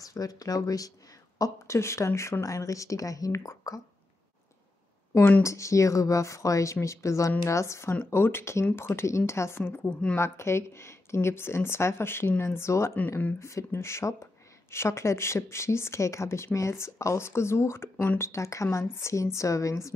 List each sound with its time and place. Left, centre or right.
0.0 s speech: left
1.4 s speech: left
5.4 s speech: left